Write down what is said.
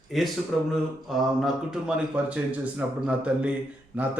యేసు ప్రభును నా కుటుంబానికి పరిచయం చేసినప్పుడు నా తల్లి.